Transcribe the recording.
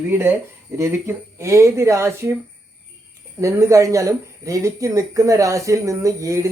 രവിക്ക് ഏത് രാശിയും നിന്ന് കഴിഞ്ഞാലും രവിക്ക് നിൽക്കുന്ന രാശിയിൽ നിന്ന് 7